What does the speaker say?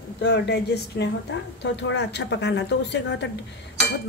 तो डाइजेस्ट नहीं होता, तो थोड़ा अच्छा पकाना। तो उससे क्या होता, बहुत।